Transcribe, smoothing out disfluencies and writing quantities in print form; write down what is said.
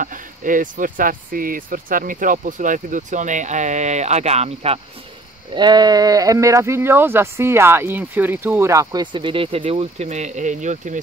sforzarmi troppo sulla riproduzione agamica. È meravigliosa sia in fioritura, queste vedete gli ultimi